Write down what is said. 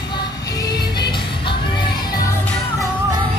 Pag-ibig ang.